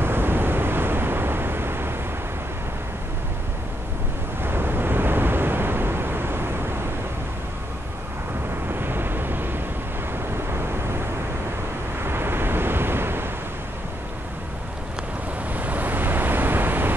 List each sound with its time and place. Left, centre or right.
0.0 s vehicle: right
4.4 s vehicle: right
8.6 s vehicle: right
12.0 s waves: right
15.5 s waves: right